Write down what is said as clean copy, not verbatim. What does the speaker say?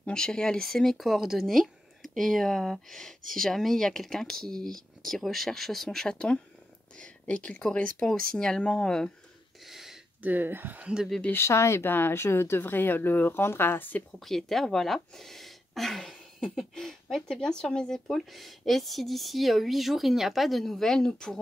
Mon chéri a laissé mes coordonnées. Et si jamais il y a quelqu'un qui recherche son chaton et qu'il correspond au signalement de bébé chat, et ben je devrais le rendre à ses propriétaires, voilà. Ouais, t'es bien sur mes épaules. Et si d'ici 8 jours il n'y a pas de nouvelles, nous pourrons